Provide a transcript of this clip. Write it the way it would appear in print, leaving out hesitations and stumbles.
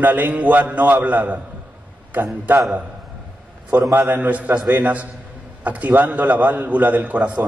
Una lengua no hablada, cantada, formada en nuestras venas, activando la válvula del corazón.